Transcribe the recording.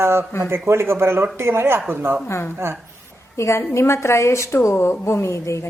ಮತ್ತೆ ಕೋಳಿ ಗೊಬ್ಬರ ಎಲ್ಲ ಒಟ್ಟಿಗೆ ಮಾಡಿ ಹಾಕುದು ನಾವು. ಈಗ ನಿಮ್ಮ ಹತ್ರ ಎಷ್ಟು ಭೂಮಿ ಇದೆ ಈಗ?